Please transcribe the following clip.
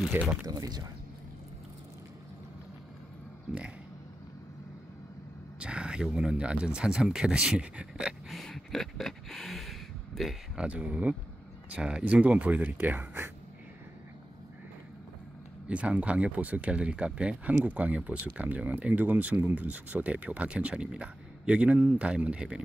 대박 덩어리죠. 네. 자, 요거는 완전 산삼 캐듯이. 네, 아주 자, 이 정도만 보여드릴게요. 이상 광역보석 갤러리 카페 한국광역보석감정원 앵두금 승분분석소 대표 박현철입니다. 여기는 다이아몬드 해변입니다.